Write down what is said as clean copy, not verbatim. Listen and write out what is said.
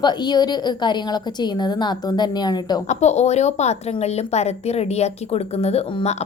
അപ്പോൾ ഈ ഒരു കാര്യങ്ങളൊക്കെ ചെയ്യുന്നത് നാത്തൂൻ തന്നെയാണ് കേട്ടോ. അപ്പോൾ ഓരോ പാത്രങ്ങളിലും പരത്തി റെഡിയാക്കി കൊടുക്കുന്നത് ഉമ്മ.